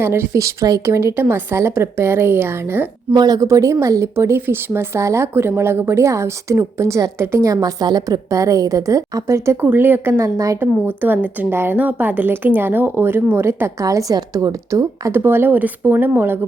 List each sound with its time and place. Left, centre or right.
0.0 s a woman's voice: right
3.2 s a woman's voice: right
7.4 s a woman's voice: right
9.6 s a woman's voice: right
13.8 s a woman's voice: right
15.1 s a woman's voice: right